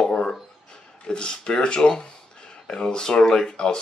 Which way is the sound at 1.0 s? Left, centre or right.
Left.